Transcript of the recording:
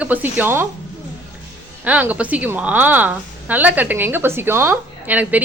பசிக்கும்? அங்கே பசிக்குமா? நல்லா கட்டுங்க. எங்கே பசிக்கும்? எனக்கு தெரியும்.